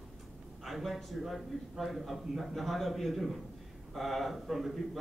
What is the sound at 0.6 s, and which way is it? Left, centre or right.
A man's voice, centre.